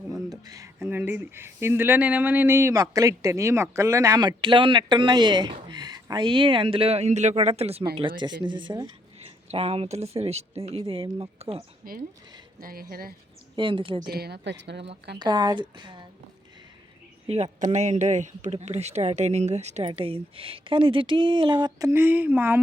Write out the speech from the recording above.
ముందు అంగండి. ఇందులో నేనేమో నేను ఈ మొక్కలు ఇట్టాను. ఈ మొక్కల్లో నా మట్టిలో ఉన్నట్టున్నాయి అవి. ఇందులో కూడా తులసి మొక్కలు వచ్చేసినాయి చూసావా? రామ తులసి, విష్ణు. ఇది ఏం మొక్క? ఎందుకు లేదు? పచ్చిమిరపకాయ మొక్క. కాదు, ఇవి వస్తున్నాయండి. ఇప్పుడు స్టార్ట్ అయ్యింది. కానీ ఇదిటి ఇలా వస్తున్నాయి మామూలు.